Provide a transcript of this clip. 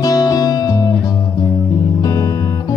(no speech)